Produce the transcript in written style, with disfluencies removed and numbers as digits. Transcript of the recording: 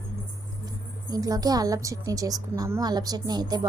ఇంట్లోకి అల్లపు చట్నీ చేసుకున్నాము. అల్లపు చట్నీ అయితే.